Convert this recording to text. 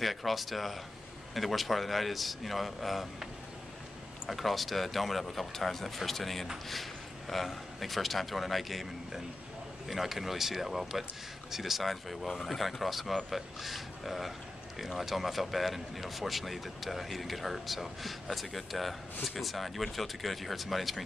I think I crossed. I think the worst part of the night is, I crossed Doumit up a couple times in that first inning, and I think first time throwing a night game, and I couldn't really see that well, but see the signs very well, and I kind of crossed him up, but I told him I felt bad, and fortunately that he didn't get hurt, so that's a good sign. You wouldn't feel too good if you hurt somebody in spring.